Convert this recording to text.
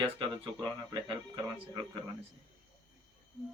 અભ્યાસ કરતા છોકરાઓને આપણે હેલ્પ કરવાની છે, હેલ્પ કરવાની છે.